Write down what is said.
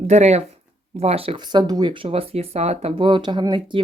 Дерев ваших в саду, якщо у вас є сад, або чагарників.